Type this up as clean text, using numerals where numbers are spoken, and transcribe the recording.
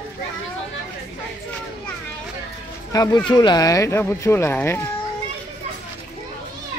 他不出来，他不出来。